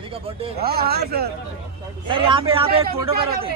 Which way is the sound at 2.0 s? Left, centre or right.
Centre.